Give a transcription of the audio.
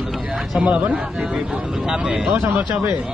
Sambal apa nih? Cabe. Oh, sambal cabe.